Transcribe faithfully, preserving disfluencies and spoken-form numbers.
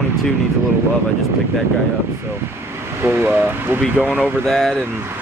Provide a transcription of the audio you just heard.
twenty-two needs a little love. I just picked that guy up, so we'll uh, we'll be going over that and.